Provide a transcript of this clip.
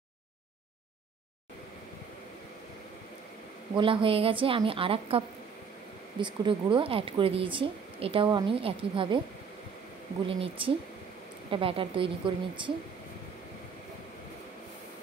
গোলা হয়ে গেছে। আমি আর এক কাপ বিস্কুটের গুঁড়ো অ্যাড করে দিয়েছি। এটাও আমি একইভাবে গুলে নিচ্ছি, একটা ব্যাটার তৈরি করে নিচ্ছি।